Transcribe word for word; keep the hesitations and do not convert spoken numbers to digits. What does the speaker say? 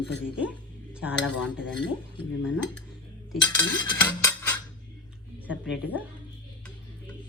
ఉంటుంది. ఇది చాలా బాగుంటుందండి. ఇవి మనం తీసుకుని సపరేట్గా.